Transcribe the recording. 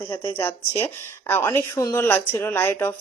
সাথে যাচ্ছে। অনেক সুন্দর লাগছিল লাইট অফ।